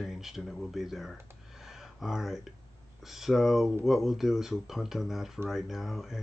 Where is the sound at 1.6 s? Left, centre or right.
Centre.